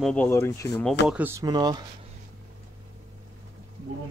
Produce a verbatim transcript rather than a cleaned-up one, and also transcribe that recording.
Mobalarınkini moba kısmına. Burun.